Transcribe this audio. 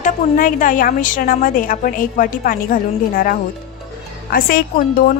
आता पुन्हा एकदा या मिश्रणामध्ये आपण 1 वाटी पाणी घालून घेणार आहोत. असे एकूण 2